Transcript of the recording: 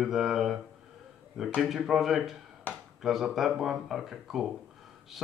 The Kimchi project. Close up that one. Okay, cool.